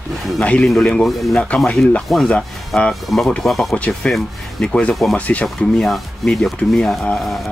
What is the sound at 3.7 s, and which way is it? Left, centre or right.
Speech, left.